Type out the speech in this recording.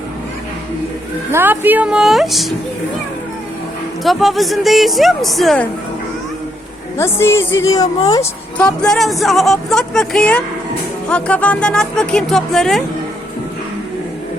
Ne yapıyormuş? Top havuzunda yüzüyor musun? Nasıl yüzülüyormuş? Topları hoplat bakayım. Ha, kafandan at bakayım topları.